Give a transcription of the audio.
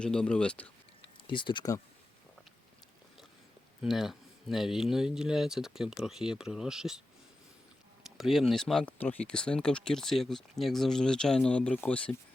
Вже добре вистиг. Кісточка не вільно відділяється, таке трохи є приросшість. Приємний смак, трохи кислинка в шкірці, як завжди звичайно в абрикосі.